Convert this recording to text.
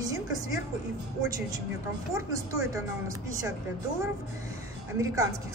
Резинка сверху, и очень-очень мне комфортно. Стоит она у нас 55 долларов американских.